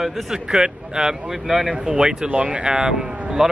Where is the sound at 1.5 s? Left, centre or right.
Centre.